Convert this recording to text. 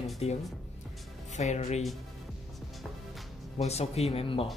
Nổi tiếng Ferrari. Vâng, sau khi mà em mở.